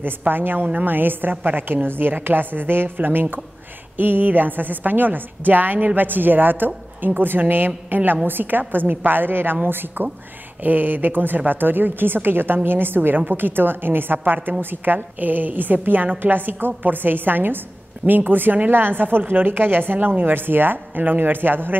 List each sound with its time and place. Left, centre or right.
0.3 s a woman's voice: right